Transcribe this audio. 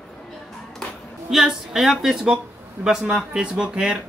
Yes, I have Facebook. البصمة Facebook here.